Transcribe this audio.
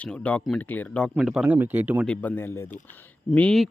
Document clear. Document పరంగా మీకు ఎటువంటి ఇబ్బంది ఏం లేదు. మీ.